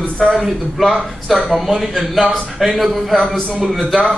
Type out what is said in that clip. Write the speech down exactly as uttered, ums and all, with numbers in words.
It's time to hit the block, stack my money and knocks. Ain't nothing happening, someone to die.